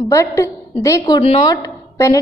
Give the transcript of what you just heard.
But they could not.